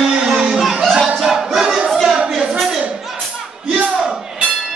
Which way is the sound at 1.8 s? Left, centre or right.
Centre.